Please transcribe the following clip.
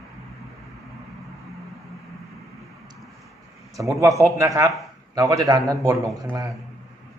สมมุติว่าครบนะครับ เราก็จะดันด้านบนลงข้างล่าง